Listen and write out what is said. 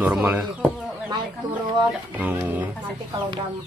Normal ya. Naik turun. Oh. Nanti kalau udah.